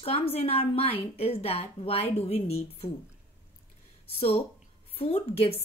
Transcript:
Comes in our mind is that why do we need food? So food gives